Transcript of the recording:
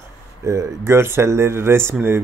Görselleri, resimleri.